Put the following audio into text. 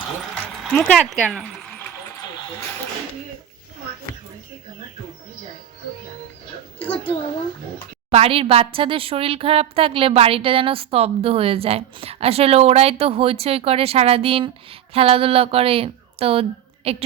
মুখে হাত কেন? বাড়ির বাচ্চাদের শরীর খারাপ থাকলে বাড়িটা যেন স্তব্ধ হয়ে যায়। আসলে ওরাই তো হইচই করে সারাদিন, খেলাধুলা করে, তো একটু।